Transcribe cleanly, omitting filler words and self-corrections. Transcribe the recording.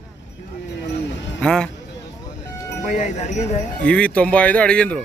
ఇవి 95 అడిగినరు.